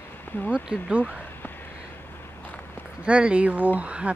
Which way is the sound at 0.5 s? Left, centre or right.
Centre.